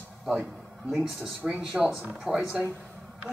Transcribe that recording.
like links to screenshots and pricing.